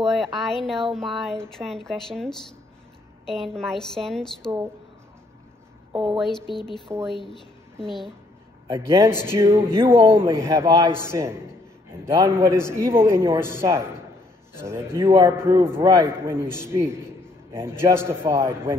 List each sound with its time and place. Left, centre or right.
0.0 s speech: centre
7.1 s speech: centre
8.6 s a man's voice: centre